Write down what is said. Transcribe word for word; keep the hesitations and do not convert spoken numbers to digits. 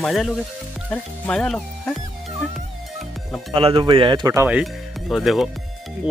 मजा लोगे, अरे मजा लो है? वाला जो भैया है छोटा भाई, तो देखो।